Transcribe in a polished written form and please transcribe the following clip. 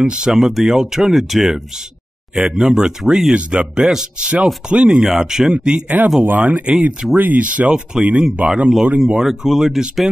Some of the alternatives. At number 3 is the best self-cleaning option, the Avalon A3 self-cleaning bottom-loading water cooler dispenser.